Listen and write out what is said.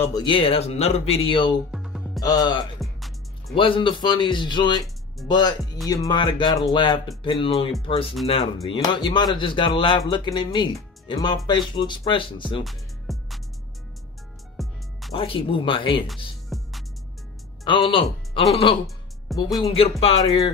But yeah, that's another video. Wasn't the funniest joint, but you might have got a laugh depending on your personality. You know, you might have just got a laugh looking at me and my facial expressions. And why I keep moving my hands? I don't know. But we gonna get up out of here.